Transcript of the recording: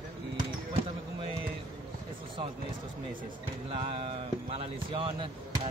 Y cuéntame cómo estos son estos meses, la mala lesión, la